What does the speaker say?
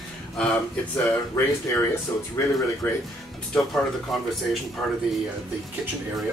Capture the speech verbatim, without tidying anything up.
Um, it's a raised area, so it's really, really great. I'm still part of the conversation, part of the, uh, the kitchen area.